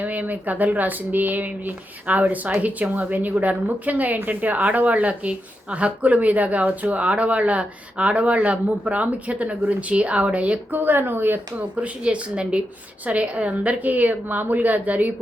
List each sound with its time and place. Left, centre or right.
0.0 s a woman's voice: right
10.7 s speech: right
11.8 s a woman's voice: right